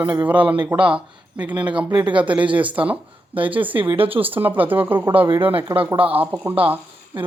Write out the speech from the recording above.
అనే వివరాలన్నీ కూడా మీకు నేను కంప్లీట్గా తెలియజేస్తాను. దయచేసి ఈ వీడియో చూస్తున్న ప్రతి ఒక్కరు కూడా వీడియోని ఎక్కడా కూడా ఆపకుండా మీరు.